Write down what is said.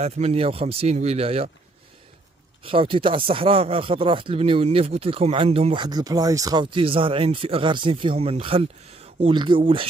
58 ولاية. خاوتي تاع الصحراء، خاطر رحت لبني ونيف قلت لكم عندهم واحد البلايص خاوتي زارعين في غارسين فيهم النخل.